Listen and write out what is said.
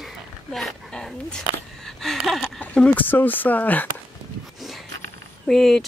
That end. It looks so sad. We